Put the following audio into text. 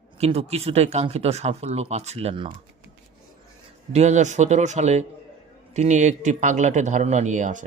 কিন্তু কিছুতেই কাঙ্ক্ষিত সাফল্য পাচ্ছিলেন না। 2017 সালে তিনি একটি পাগলাটে ধারণা নিয়ে আসেন।